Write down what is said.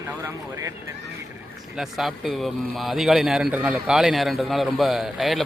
எல்லாம் சாப்பிட்டு அதிகாலை நேரன்றதுனால, காலை நேரன்றதுனால ரொம்ப டயர்டில்.